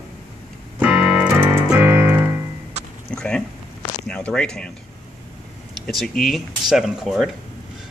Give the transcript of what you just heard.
Okay, now the right hand. It's an E7 chord.